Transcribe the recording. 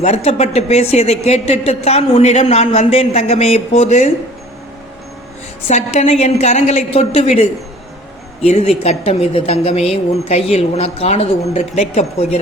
வருத்தப்பட்டு பேசியதை கேட்டுட்டுத்தான் உன்னிடம் நான் வந்தேன் தங்கமே. இப்போது சட்டென என் கரங்களை தொட்டுவிடு. இறுதி கட்டம் இது தங்கமே. உன் கையில் உனக்கானது ஒன்று கிடைக்கப் போகிறது.